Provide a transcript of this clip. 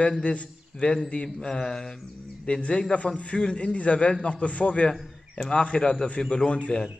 Werden den Segen davon fühlen in dieser Welt, noch bevor wir im Akhira dafür belohnt werden.